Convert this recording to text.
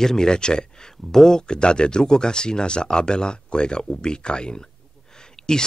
Jer mi reče, Bog dade drugoga sina za Abela kojega ubi Kain. I